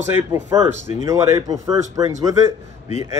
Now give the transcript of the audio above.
It's April 1st, and you know what April 1st brings with it? The